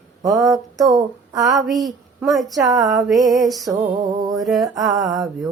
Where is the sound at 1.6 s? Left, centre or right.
Centre.